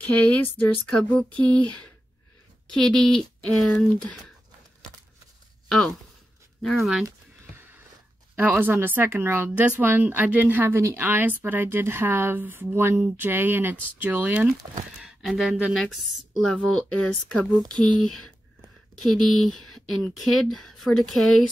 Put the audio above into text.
K's. There's Kabuki, Kitty, and... oh, never mind. That was on the second row. This one, I didn't have any I's, but I did have one J, and it's Julian. And then the next level is Kabuki, Kitty, and Kid for the K.